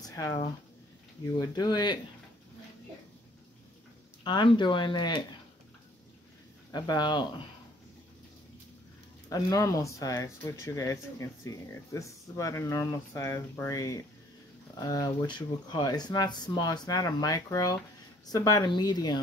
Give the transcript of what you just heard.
How you would do it. I'm doing it about a normal size, which you guys can see here. This is about a normal size braid, what you would call it. It's not small, it's not a micro, it's about a medium.